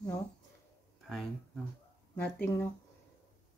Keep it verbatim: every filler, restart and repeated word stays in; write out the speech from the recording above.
No? Pain? No. Nothing, no?